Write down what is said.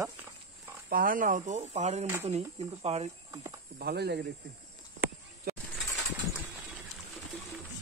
পাহাড় না হতো, পাহাড়ের মতনই, কিন্তু পাহাড় ভালোই লাগে দেখতে।